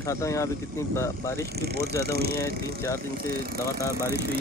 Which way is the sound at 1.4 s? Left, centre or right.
Right.